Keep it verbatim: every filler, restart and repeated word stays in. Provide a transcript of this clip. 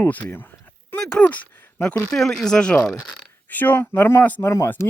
Накручуємо. Накруч... Накрутили і зажали. Все, нормас, нормас. Ні.